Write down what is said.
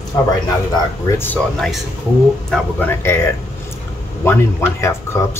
All right, now that our grits are nice and cool, now we're gonna add 1 1/2 cups.